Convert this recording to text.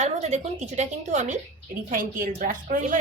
তার মধ্যে দেখুন কিছুটা কিন্তু আমি রিফাইন তেল ব্রাশ করে। এবার।